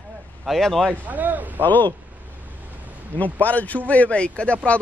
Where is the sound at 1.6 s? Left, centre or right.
Left.